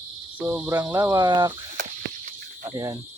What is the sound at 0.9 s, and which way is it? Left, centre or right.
Speech, right.